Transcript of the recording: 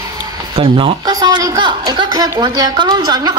Koj mloog. Koj xav li koj es koj qhia kuv tias koj lub zos nyob